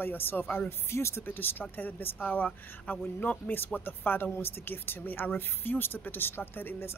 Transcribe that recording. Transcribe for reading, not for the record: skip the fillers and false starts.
Yourself. I refuse to be distracted in this hour. I will not miss what the Father wants to give to me. I refuse to be distracted in this